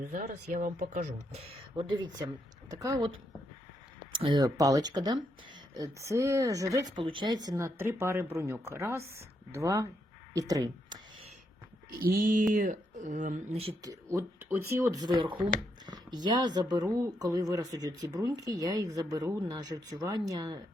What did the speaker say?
Зараз я вам покажу. От дивіться, така от паличка, да? Це живець, виходить, на три пари бруньок. Раз, два і три. І, значить, от, оці от зверху я заберу, коли виростуть оці бруньки, я їх заберу на живцювання.